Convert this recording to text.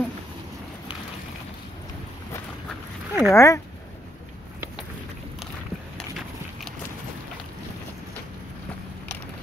There you are.